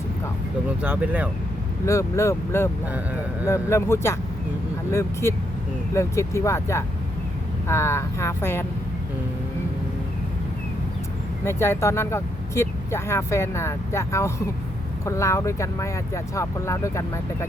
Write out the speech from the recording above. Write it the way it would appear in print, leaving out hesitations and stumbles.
19 ເລີ່ມລົມສາວເປັນແລ້ວ. เริ่มแล้ว เริ่มรู้จัก เริ่มคิด เริ่มคิดที่ว่าจะหาแฟน ในใจตอนนั้นก็คิดจะหาแฟนน่ะ จะเอาคนลาวด้วยกันไหม อาจจะชอบคนลาวด้วยกันไหม แต่ก็